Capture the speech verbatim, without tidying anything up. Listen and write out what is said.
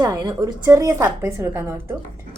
അതിന് ഒരു ചെറിയ സർപ്രൈസ് കൊടുക്കാൻ ഓർത്തു.